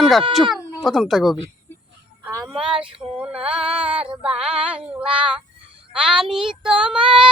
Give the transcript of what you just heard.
চুপ, প্রথম থেকে হবি। আমার সোনার বাংলা, আমি তোমার।